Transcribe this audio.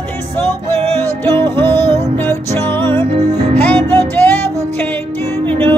This old world don't hold no charm, and the devil can't do me no